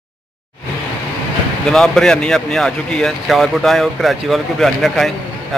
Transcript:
जनाब बिरयानी अपनी आ चुकी है। सियालकोट आए और कराची वालों को बिरयानी ना खाएँ।